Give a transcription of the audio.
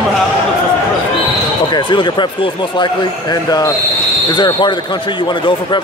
I'm gonna have to look for some prep schools. Okay, so you look at prep schools most likely, and is there a part of the country you want to go for prep